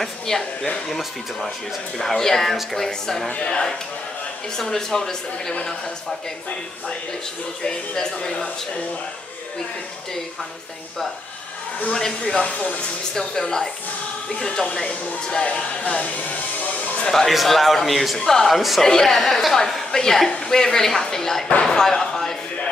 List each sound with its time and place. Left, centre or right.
0.3 s a woman's voice: centre
3.4 s a woman's voice: centre
7.6 s a woman's voice: centre
11.9 s a woman's voice: centre
12.4 s speech: left
13.1 s a woman's voice: centre; by 16.2 s left
16.8 s a sound: left
17.3 s a woman's voice: centre
18.5 s speech: centre
18.8 s a woman's voice: centre
19.1 s speech: centre
19.5 s a woman's voice: centre